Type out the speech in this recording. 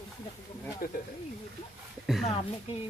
Nami kay.